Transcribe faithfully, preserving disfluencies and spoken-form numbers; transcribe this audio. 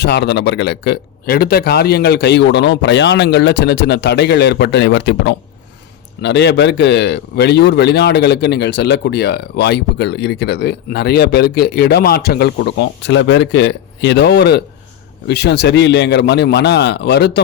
சார்ந்த நபர்களுக்கு எடுத்த காரியங்கள் கைகூடணும். பிரயாணங்களில் சின்ன சின்ன தடைகள் ஏற்பட்டு நிவர்த்தி பெறும். நிறைய பேருக்கு வெளியூர் வெளிநாடுகளுக்கு நீங்கள் செல்லக்கூடிய வாய்ப்புகள் இருக்கிறது. நிறைய பேருக்கு இடமாற்றங்கள் கொடுக்கும். சில பேருக்கு ஏதோ ஒரு விஷயம் சரியில்லைங்கிற மாதிரி மன வருத்தம்.